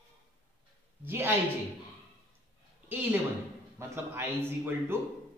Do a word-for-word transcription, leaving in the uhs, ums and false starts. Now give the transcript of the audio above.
J I J A eleven, मतलब I is equal to.